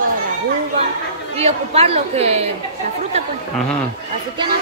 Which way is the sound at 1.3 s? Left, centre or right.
Centre.